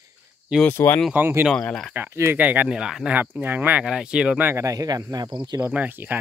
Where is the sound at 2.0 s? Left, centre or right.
Right.